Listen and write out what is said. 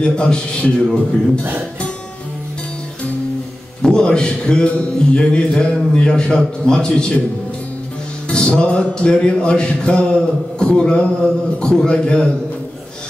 Bir aşk şiiri okuyayım. Bu aşkı yeniden yaşatmak için saatleri aşka kura kura gel.